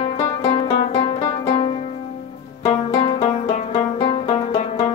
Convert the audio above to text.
(no speech)